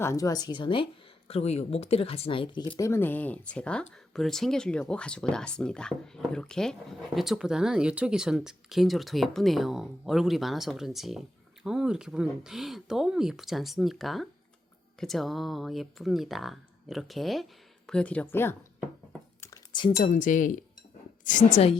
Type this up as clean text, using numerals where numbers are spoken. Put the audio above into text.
안 좋아지기 전에, 그리고 이 목대를 가진 아이들이기 때문에 제가 물을 챙겨주려고 가지고 나왔습니다. 이렇게 이쪽보다는 이쪽이 전 개인적으로 더 예쁘네요. 얼굴이 많아서 그런지. 이렇게 보면 너무 예쁘지 않습니까? 그죠? 예쁩니다. 이렇게 보여드렸고요. 진짜 문제, 진짜.